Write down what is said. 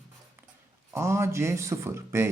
AC 0 B.